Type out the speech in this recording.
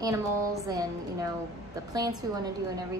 Animals and, you know, the plants we want to do and everything.